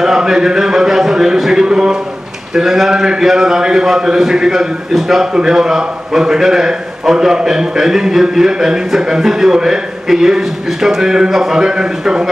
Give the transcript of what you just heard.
आपने एजेंडे में बताया सर, इलेक्ट्रिसिटी को तेलंगाना में टीआरएस आने के बाद इलेक्ट्रिसिटी का स्टॉप तो नहीं हो रहा, बहुत बेटर है। और जो आप टाइमिंग देती है, टाइमिंग से कंफ्यूज हो रहे हैं कि ये डिस्टर्ब नहीं होगा, further time disturb होगा।